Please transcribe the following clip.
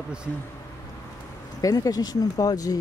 Pena que a gente não pode.